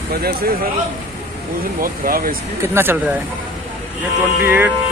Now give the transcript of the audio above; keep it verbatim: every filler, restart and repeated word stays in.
वजह से sir position बहुत ख़राब है इसकी। कितना चल रहा है? ये अट्ठाईस।